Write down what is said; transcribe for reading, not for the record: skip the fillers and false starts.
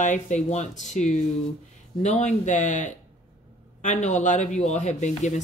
They want to, knowing that I know a lot of you all have been given